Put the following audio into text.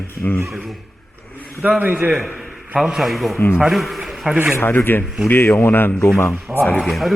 되고. 그 다음에 이제 다음 차 이거 46 46N. 46N 우리의 영원한 로망 46N.